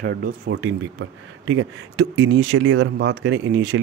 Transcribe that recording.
Third dose 14 week पर, ठीक है। तो इनिशियली अगर हम बात करें, इनिशियली।